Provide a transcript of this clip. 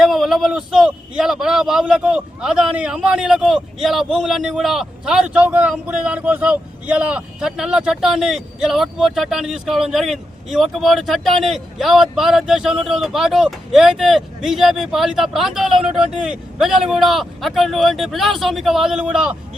ఉల్లబలుస్తూ ఇవాళ బడా బాబులకు, అదాని అంబానీలకు ఇవాళ భూములన్నీ కూడా చారు చౌకగా అమ్ముకునే దానికోసం ఇవాళ నల్ల చట్టాన్ని, ఇలా వక్ఫ్ బోర్డు చట్టాన్ని తీసుకురావడం జరిగింది. ఈ వక్ఫ్ బోర్డు చట్టాన్ని యావత్ భారతదేశంలో పాటు ఏదైతే బీజేపీ పాలిత ప్రాంతాల్లో ఉన్నటువంటి ప్రజలు కూడా, అక్కడ ఉన్నటువంటి ప్రజాస్వామిక వాదులు కూడా.